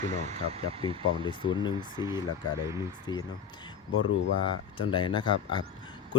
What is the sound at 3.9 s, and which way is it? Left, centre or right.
Speech, left.